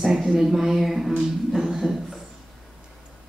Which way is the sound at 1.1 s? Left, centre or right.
Centre.